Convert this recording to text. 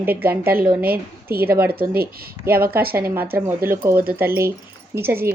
2 గంటల్లోనే తీరబడుతుంది. ఈ అవకాశాన్ని మాత్రం వదులుకోవద్దు తల్లి. నిజ.